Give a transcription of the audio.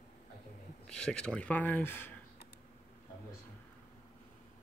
I can make this 625. I'm listening.